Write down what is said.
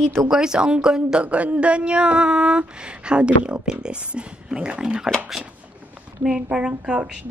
Ito guys, ang ganda-ganda niya. How do we open this? Oh my God, nakalock siya. Meron parang couch.